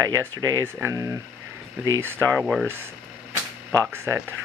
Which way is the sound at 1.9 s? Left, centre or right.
Right.